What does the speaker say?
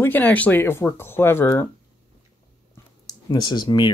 We can actually, if we're clever, this is meters.